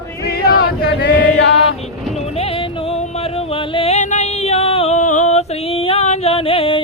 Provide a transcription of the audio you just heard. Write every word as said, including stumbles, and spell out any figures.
శ్రీ ఆంజనేయ. నిన్ను నేను మరువలేనయ్యో శ్రీ ఆంజనేయ.